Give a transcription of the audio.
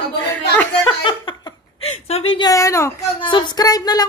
Sabi niya, ano, subscribe na lang.